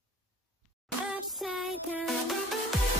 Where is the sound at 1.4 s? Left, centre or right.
Centre.